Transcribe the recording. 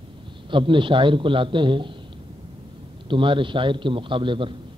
अपने शायर को लाते हैं तुम्हारे शायर के मुकाबले पर।